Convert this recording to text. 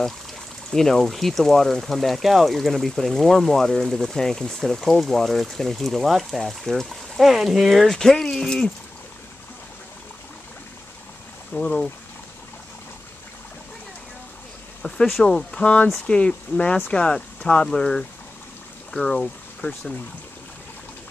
You know, heat the water and come back out, you're going to be putting warm water into the tank instead of cold water. It's going to heat a lot faster. And here's Katie! A little official Pondscape mascot toddler girl person.